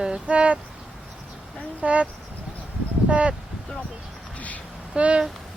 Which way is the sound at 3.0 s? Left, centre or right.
Right.